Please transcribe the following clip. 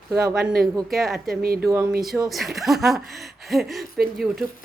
เพื่อวันหนึ่งครูแก้วอาจจะมีดวงมีโชคชะตา เป็นยูทูบ